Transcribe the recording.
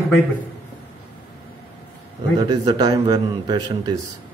That is the time when patient is